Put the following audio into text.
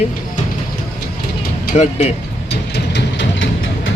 Drug day.